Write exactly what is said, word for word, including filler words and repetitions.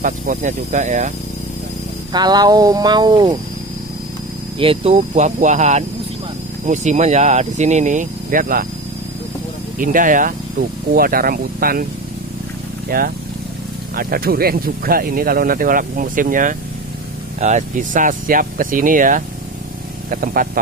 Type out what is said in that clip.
Tempat spotnya juga ya. Kalau mau yaitu buah-buahan musiman, musiman ya di sini nih, lihatlah. Indah ya, duku, ada rambutan ya, ada durian juga ini. Kalau nanti musimnya uh, bisa siap ke sini ya, ke tempat.